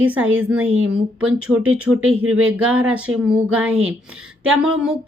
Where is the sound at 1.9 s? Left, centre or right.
Right.